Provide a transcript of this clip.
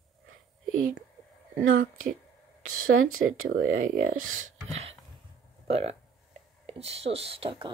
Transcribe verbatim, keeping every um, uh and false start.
He knocked it sense into it, I guess. But uh, it's still stuck on.